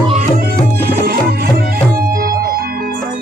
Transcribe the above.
(no speech)